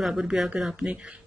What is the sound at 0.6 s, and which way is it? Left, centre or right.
Mantra, centre.